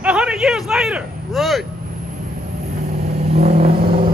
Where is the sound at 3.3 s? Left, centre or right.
Right.